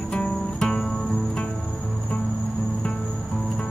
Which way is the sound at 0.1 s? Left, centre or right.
Centre.